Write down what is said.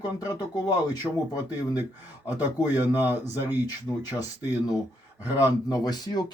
Контратакували, чому противник атакує на зарічну частину Гранд Новосілки.